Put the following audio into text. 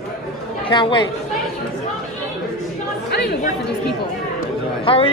Can't wait. I don't even work for these people. How are you?